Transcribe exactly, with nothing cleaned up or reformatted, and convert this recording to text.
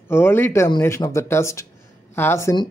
Early termination of the test as in.